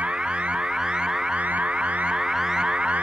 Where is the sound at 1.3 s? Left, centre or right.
Right.